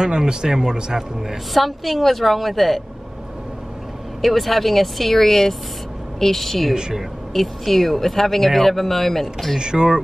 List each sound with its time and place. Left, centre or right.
0.0 s speech: right
1.5 s a woman's voice: centre
4.2 s a woman's voice: centre
6.7 s speech: right
7.3 s a woman's voice: centre
9.6 s speech: right